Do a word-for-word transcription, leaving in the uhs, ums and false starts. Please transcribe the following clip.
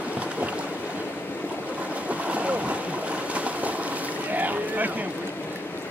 Yeah. I can't breathe.